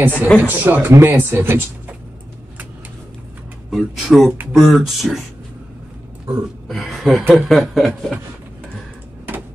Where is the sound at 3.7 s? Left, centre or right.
Centre.